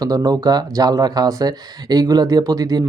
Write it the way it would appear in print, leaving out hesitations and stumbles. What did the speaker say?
সুন্দর নৌকা, জাল রাখা আছে। এইগুলা দিয়ে প্রতিদিন।